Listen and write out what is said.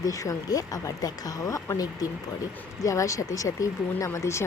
সঙ্গে আবার দেখা হওয়া অনেক দিন পরে। যাওয়ার সাথে সাথেই বোন আমাদের।